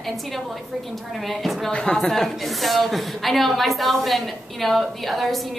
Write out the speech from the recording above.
NCAA freaking tournament is really awesome. And so I know myself and, you know, the other senior